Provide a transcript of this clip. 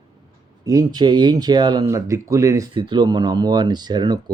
ఏం చేయాలన్న దిక్కులేని స్థితిలో మనం అమ్మవారిని శరణు.